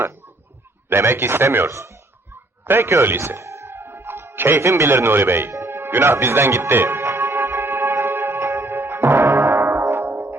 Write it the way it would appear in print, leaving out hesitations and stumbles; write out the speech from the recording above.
Demek istemiyorsun. Peki öyleyse. Keyfin bilir Nuri Bey. Günah bizden gitti.